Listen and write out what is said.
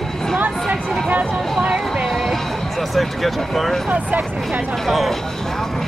It's not sexy to catch on fire, baby. It's not safe to catch on fire? It's not sexy to catch on fire. Oh.